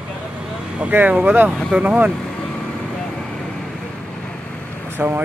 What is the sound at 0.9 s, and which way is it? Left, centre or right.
Speech, right.